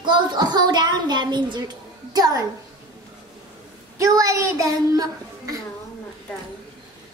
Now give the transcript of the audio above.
Goes all down, that means you're done. You ready done? No, I'm not done.